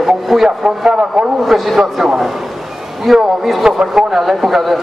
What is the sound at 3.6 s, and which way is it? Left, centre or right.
A man's voice, centre.